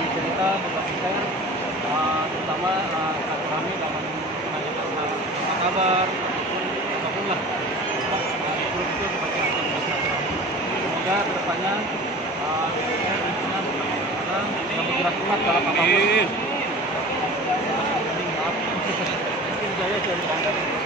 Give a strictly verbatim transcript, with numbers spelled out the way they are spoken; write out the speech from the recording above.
Cerita, berbagi share, uh, terutama uh, silaturahmi dalam menanyakan apa kabar ataupun apapun lah. Uh, di grup itu sebagai ajang bersilaturahmi. Semoga kedepannya uh, B B R khususnya bergerak yang bergerak cepat dalam apapun. Maaf. Mungkin saya dari.